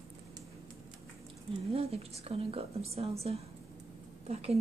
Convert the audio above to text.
And they've just gone and got themselves back in.